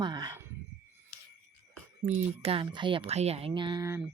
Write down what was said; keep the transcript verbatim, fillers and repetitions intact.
มา มีการขยับขยายงาน